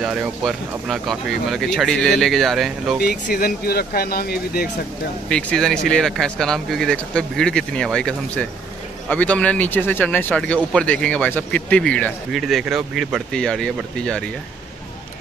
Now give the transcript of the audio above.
जा रहे हैं ऊपर अपना काफ़ी मतलब कि छड़ी ले लेके जा रहे हैं लोग। पीक सीजन क्यों रखा है नाम, ये भी देख सकते हैं। पीक सीजन इसीलिए रखा है इसका नाम क्योंकि देख सकते हो भीड़ कितनी है भाई कसम से। अभी तो हमने नीचे से चढ़ना स्टार्ट किया, ऊपर देखेंगे भाई साहब कितनी भीड़ है। भीड़ देख रहे हो, भीड़ बढ़ती जा रही है, बढ़ती जा रही है।